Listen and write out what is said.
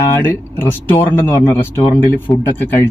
Restaurant എന്ന് പറഞ്ഞ റെസ്റ്റോറന്റിൽ ഫുഡൊക്കെ.